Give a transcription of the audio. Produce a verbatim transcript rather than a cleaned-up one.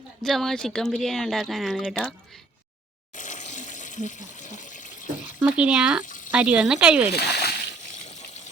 ഇത് നമ്മൾ ചിക്കൻ ബിരിയാണി ഉണ്ടാക്കാനാണ് കേട്ടോ. നമുക്കിനി ആ അരി ഒന്ന് കഴുകിയെടുക്കാം.